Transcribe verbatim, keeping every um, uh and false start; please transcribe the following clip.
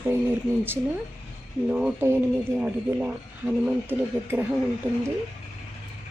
నిర్మించిన నూట ఎనిమిది అడుగుల హనుమంతుని విగ్రహం ఉంటుంది.